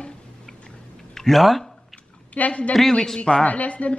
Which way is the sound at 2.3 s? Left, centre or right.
Left.